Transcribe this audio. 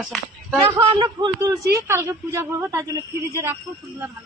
দেখো আমরা ফুল তুলছি, কালকে পূজা করবো, তার জন্য ফ্রিজে রাখবো ফুলগুলো ভালো।